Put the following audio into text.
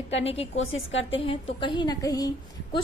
करने की कोशिश करते हैं तो कहीं ना कहीं कुछ।